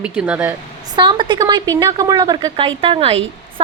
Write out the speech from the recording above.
നിർമ്മിക്കുന്നത്. സാമ്പത്തികമായി പിന്നാക്കമുള്ളവർക്ക് കൈത്താങ്ങായി.